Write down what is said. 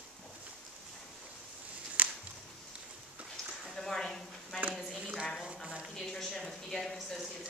Good morning. My name is Amy Dybel. I'm a pediatrician with Pediatric Associates.